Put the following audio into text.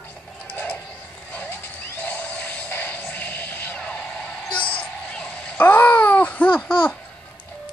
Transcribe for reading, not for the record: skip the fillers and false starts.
Oh!